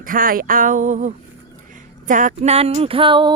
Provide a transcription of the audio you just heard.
ถ่ายเอา จากนั้นเขา